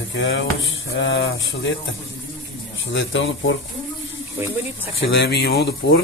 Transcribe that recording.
Aqui é a chuleta. Chuletão do porco. Bem bonito essa Filé mignon do porco.